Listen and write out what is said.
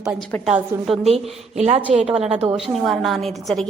పంచిపెట్టాల్సి ఉంటుంది. ఇలా చేయటం వలన దోష నివారణ అనేది జరిగి.